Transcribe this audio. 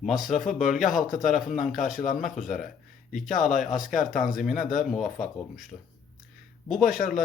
Masrafı bölge halkı tarafından karşılanmak üzere iki alay asker tanzimine de muvaffak olmuştu. Bu başarıları